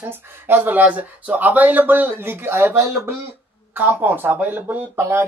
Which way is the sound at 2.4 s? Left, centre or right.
Right.